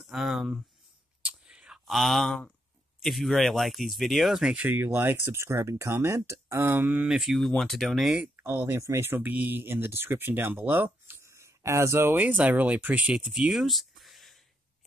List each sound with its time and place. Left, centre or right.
0.0 s speech: centre
1.2 s whispering: right
1.9 s speech: centre
4.6 s speech: right
5.0 s speech: right
6.6 s speech: right
7.0 s speech: centre
7.2 s speech: centre
8.7 s speech: right
9.2 s speech: right
11.1 s a sound: right
12.0 s speech: right
12.3 s speech: right
13.0 s speech: centre